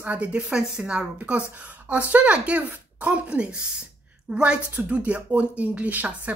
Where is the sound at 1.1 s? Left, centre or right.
Right.